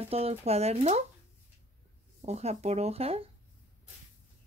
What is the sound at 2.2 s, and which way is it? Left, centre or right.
Speech, right.